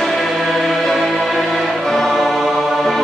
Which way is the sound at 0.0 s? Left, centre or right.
Centre.